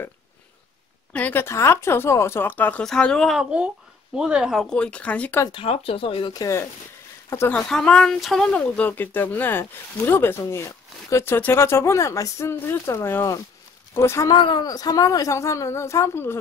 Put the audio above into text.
이렇게 다 합쳐서 저 아까 그 사료하고 모래하고 이렇게 간식까지 다 합쳐서 이렇게 합쳐서 한 41,000원 정도 들었기 때문에 무료 배송이에요. 그렇죠. 제가 저번에 말씀드렸잖아요. 그거 4만원 이상 사면은 사은품도.